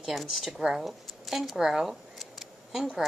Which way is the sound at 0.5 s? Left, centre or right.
Centre.